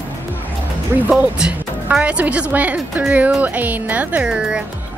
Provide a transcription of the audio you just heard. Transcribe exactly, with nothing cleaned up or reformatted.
Revolt. All right, so we just went through another